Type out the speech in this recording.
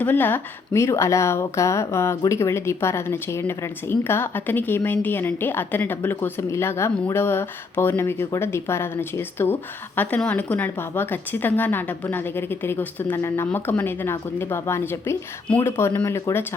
అందువల్ల మీరు అలా ఒక గుడికి వెళ్ళి దీపారాధన చేయండి ఫ్రెండ్స్. ఇంకా అతనికి ఏమైంది అని అంటే అతని డబ్బుల కోసం ఇలాగా మూడవ పౌర్ణమికి కూడా దీపారాధన చేస్తూ అతను అనుకున్నాడు, బాబా ఖచ్చితంగా నా డబ్బు నా దగ్గరికి తిరిగి వస్తుందన్న నమ్మకం అనేది నాకుంది బాబా అని చెప్పి 3 పౌర్ణమిలు కూడా.